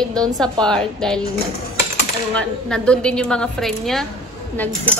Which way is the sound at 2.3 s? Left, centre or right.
Centre.